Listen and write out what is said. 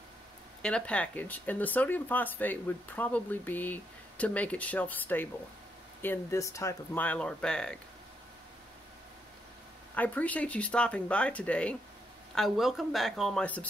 in a package, and the sodium phosphate would probably be to make it shelf stable in this type of Mylar bag. I appreciate you stopping by today. I welcome back all my subscribers.